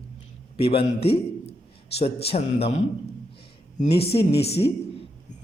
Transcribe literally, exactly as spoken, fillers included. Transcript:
పిబంతి స్వచ్ఛందం నిసి నిసి.